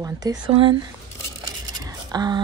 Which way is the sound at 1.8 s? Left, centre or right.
Centre.